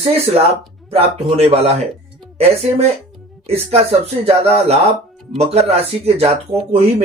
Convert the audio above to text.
विशेष लाभ प्राप्त होने वाला है। ऐसे में इसका सबसे ज्यादा लाभ मकर राशि के जातकों को ही।